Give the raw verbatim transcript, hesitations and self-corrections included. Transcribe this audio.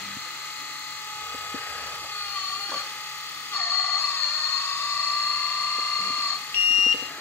(no speech)